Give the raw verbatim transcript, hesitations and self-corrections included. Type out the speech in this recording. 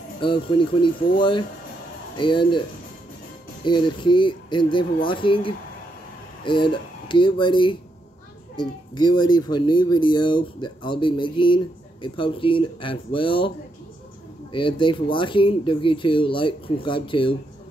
Of twenty twenty-four, and and keep and thanks for watching, and get ready and get ready for a new video that I'll be making and posting as well. And thanks for watching. Don't forget to like, subscribe to.